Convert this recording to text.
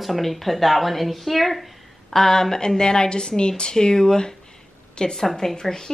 So I'm gonna put that one in here. And then I just need to get something for here.